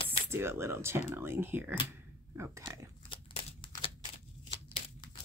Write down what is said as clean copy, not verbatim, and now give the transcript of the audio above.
Let's do a little channeling here. Okay.